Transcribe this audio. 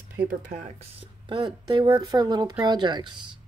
PaperPax, but they work for little projects.